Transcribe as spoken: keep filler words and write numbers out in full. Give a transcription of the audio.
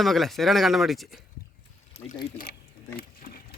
மக்களே, சரியான கண்டை மாட்டிச்சு. லைட் ஆயிட்டுண்ணா.